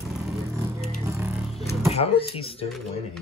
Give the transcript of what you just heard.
How is he still winning?